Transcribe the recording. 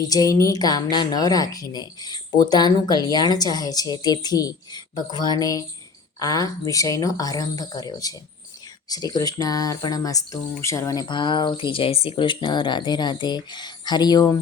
વિજયની કામના ન રાખીને પોતાનું કલ્યાણ ચાહે છે, તેથી ભગવાને આ વિષયનો આરંભ કર્યો છે. શ્રી કૃષ્ણાર્પણમસ્તુ. સર્વને ભાવથી જય શ્રી કૃષ્ણ. રાધે રાધે. હરિઓમ.